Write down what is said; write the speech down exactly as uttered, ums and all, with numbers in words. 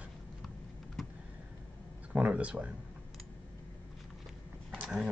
Let's come on over this way. I'm